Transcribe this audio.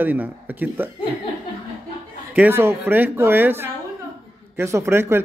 Dina. Aquí está. Queso fresco es. Queso fresco el